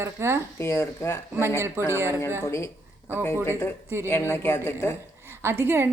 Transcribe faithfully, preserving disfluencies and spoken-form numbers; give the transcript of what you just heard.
ഉപ്പ് ചേർക്കുക, മഞ്ഞൾപ്പൊടി. മഞ്ഞൾപ്പൊടി ഒക്കെ ഇട്ടിട്ട് എണ്ണയ്ക്കകത്തിട്ട്. അധികം.